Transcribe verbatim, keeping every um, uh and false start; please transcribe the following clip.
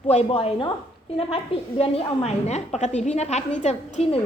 ป่วยบ่อยเนาะพี่นภัสปีเดือนนี้เอาใหม่นะ ปกติพี่นภัสนี่จะที่หนึ่ง